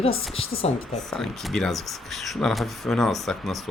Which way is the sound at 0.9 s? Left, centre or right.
Centre.